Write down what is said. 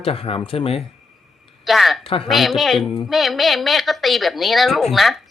จะหามใช่ไหม จ้ะ ถ้าหามจะเป็น แม่ก็ตีแบบนี้นะลูกนะ